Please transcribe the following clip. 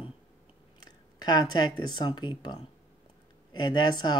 Contacted some people. And that's how